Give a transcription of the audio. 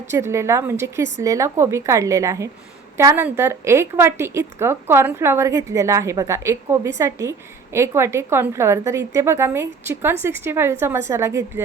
चिरलेला म्हणजे खिसलेला कोबी काढलेला आहे. त्यानंतर एक वाटी इतकं कॉर्नफ्लॉवर घेतलेलं आहे. बघा, एक कोबीसाठी एक वाटी कॉर्नफ्लॉवर. तर इथे बघा, मी चिकन 65चा मसाला घेतलेला.